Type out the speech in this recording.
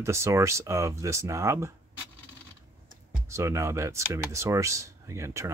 The source of this knob. So now that's going to be the source. Again, turn